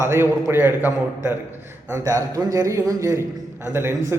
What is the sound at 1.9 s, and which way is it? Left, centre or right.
A man's voice, right.